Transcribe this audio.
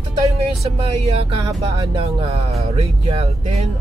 Ito tayo ngayon sa may kahabaan ng Radial 10.